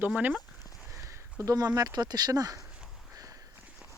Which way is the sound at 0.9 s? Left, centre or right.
Right.